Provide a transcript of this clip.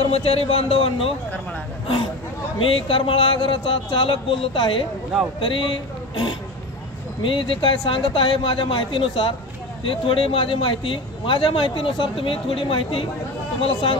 कर्मचारी बांधवांनो, मी करमाळा आगाराचा चालक बोलत आहे. तरी मी जे काय सांगत आहे माझ्या माहितीनुसार, ते थोडी माझी माहिती, माझ्या माहितीनुसार तुम्ही थोडी माहिती तुम्हाला सांग.